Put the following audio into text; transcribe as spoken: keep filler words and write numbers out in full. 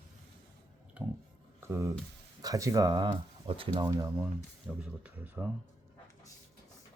보통 그 가지가 어떻게 나오냐면 여기서부터 해서.